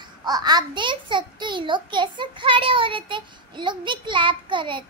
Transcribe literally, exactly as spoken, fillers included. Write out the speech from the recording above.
और आप देख सकते हो इन लोग कैसे खड़े हो रहे थे, इन लोग भी क्लैप कर रहे थे।